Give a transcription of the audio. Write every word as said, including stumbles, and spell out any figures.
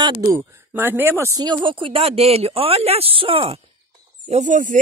Mas mesmo assim eu vou cuidar dele. Olha só, eu vou ver.